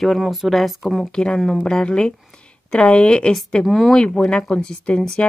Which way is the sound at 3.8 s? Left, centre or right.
Centre.